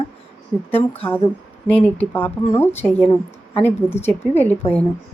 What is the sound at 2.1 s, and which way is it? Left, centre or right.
Speech, centre.